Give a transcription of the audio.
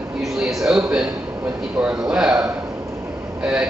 usually is open when people are in the lab.